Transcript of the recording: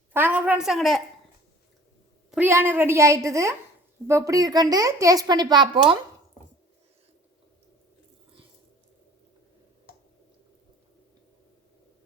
பாருங்க ஃப்ரெண்ட்ஸ், எங்கட பிரியாணி ரெடி ஆயிட்டுது. இப்போ எப்படி இருக்குன்னு டேஸ்ட் பண்ணி பார்ப்போம்.